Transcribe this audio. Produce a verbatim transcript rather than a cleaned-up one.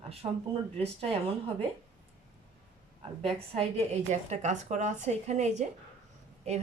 আর সম্পূর্ণ ড্রেসটা এমন হবে। আর ব্যাক সাইডে এই যে একটা কাজ করা আছে এখানে, এই যে।